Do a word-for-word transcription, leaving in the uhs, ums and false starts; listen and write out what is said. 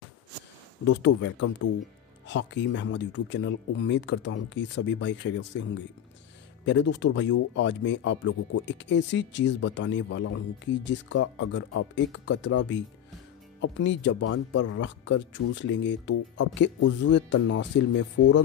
दोस्तों, welcome to Hakim Ahmad YouTube channel. उम्मीद करता हूं कि सभी भाई खैरियत से होंगे। प्यारे दोस्तों और भाइयों, आज मैं आप लोगों को एक ऐसी चीज़ बताने वाला हूं कि जिसका अगर आप एक कतरा भी अपनी ज़बान पर रख कर चूस लेंगे तो आपके उज़्व तनासिल में फ़ौरन।